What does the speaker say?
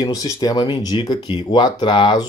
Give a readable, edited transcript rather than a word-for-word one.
E no sistema me indica que o atraso